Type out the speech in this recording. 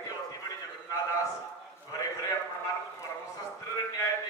ଅତିବଡ଼ି ଜଗନ୍ନାଥ ଦାସ ଘରେ ଘରେ ଆପଣମାନଙ୍କୁ ପରମଶାସ୍ତ୍ରରେ ନ୍ୟାୟ।